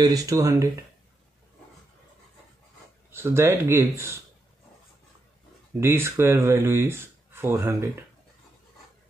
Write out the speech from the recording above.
Is 200. So that gives d square value is 400.